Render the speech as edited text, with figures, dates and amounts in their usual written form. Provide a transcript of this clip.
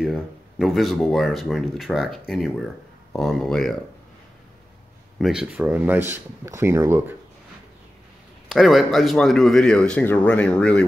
No visible wires going to the track anywhere on the layout. Makes it for a nice, cleaner look. Anyway, I just wanted to do a video. These things are running really